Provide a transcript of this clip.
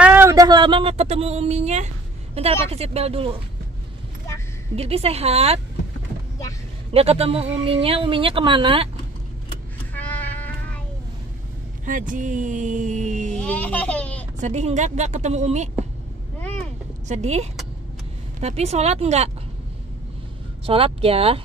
Udah lama nggak ketemu Uminya. Bentar, pakai seatbelt dulu. Ya. Gilby sehat? Ya. Nggak ketemu Uminya, Uminya kemana? Hai. Haji. Sedih nggak ketemu Umi? Sedih? Tapi sholat nggak? Sholat ya.